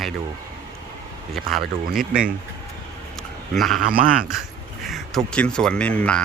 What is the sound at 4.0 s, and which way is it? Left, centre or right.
Speech, right.